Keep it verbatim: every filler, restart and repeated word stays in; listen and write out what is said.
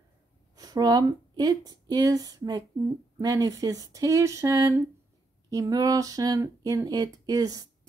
From it is manifestation, immersion in it is.